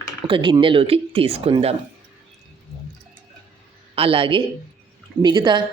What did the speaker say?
ఒక గిన్నెలోకి తీసుకుందాం. అలాగే మిగతా